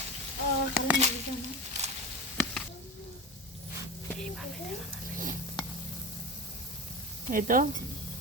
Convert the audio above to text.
Kalian nggak bisa, Nak. এই তো।